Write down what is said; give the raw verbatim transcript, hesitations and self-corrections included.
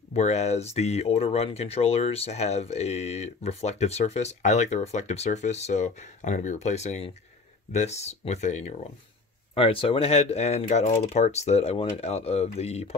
whereas the older run controllers have a reflective surface. I like the reflective surface, so I'm gonna be replacing this with a newer one. All right, so I went ahead and got all the parts that I wanted out of the